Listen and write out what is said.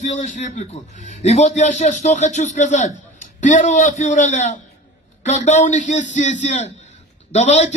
Сделаешь реплику. И вот я сейчас что хочу сказать. 1 февраля, когда у них есть сессия, давайте.